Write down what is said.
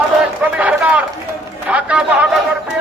Commissioner Dhaka Mahanagar.